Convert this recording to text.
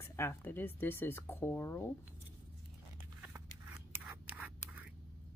After this, this is Coral.